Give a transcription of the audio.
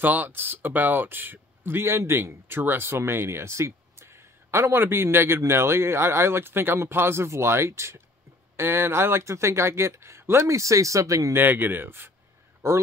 Thoughts about the ending to WrestleMania. See, I don't want to be negative Nelly. I like to think I'm a positive light. And I like to think I get, let me say something negative. Or